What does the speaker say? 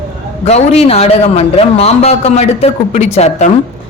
கௌரி நாடக மன்றம், மாம்பாக்கம் அடுத்த குப்பிடிச்சாத்தம்.